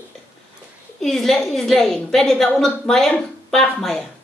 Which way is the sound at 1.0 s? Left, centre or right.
Centre.